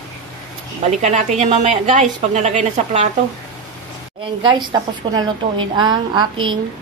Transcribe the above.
Balikan natin yan mamaya guys pag nalagay na sa plato. Ayan guys, tapos ko na lutuin ang aking